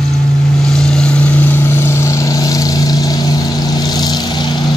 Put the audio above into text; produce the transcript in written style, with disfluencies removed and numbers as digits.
(no speech)